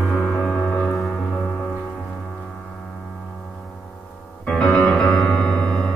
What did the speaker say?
(no speech)